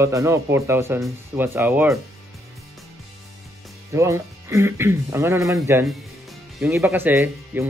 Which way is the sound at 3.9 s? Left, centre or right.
Centre.